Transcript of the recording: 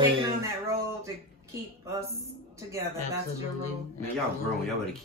Taking on that role to keep us together. That's your role. Man, y'all grown. Y'all better keep.